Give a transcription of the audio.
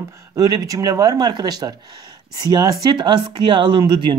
Öyle bir cümle var mı arkadaşlar? Siyaset askıya alındı diyor.